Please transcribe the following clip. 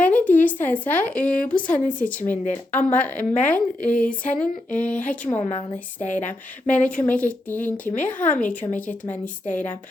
Mənə deyirsənsə, bu sənin seçimindir. Amma mən sənin həkim olmağını istəyirəm. Mənə kömək etdiyin kimi hamıya kömək etməni istəyirəm.